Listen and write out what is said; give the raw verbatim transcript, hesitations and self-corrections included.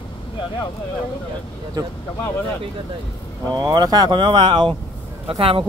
เมื่อแล้วเมื่อแล้ว จุก จะว่าว่า คุยกันได้ อ๋อราคาคนไม่มาเอา ราคามา